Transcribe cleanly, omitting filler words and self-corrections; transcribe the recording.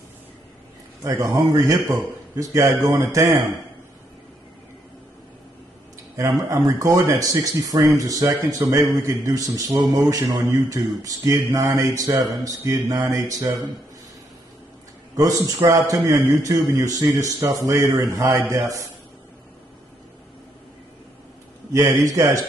Like a hungry hippo. This guy going to town. And I'm recording at 60 frames a second, so maybe we could do some slow motion on YouTube. Skid 987, Skid 987. Go subscribe to me on YouTube and you'll see this stuff later in high def. Yeah, these guys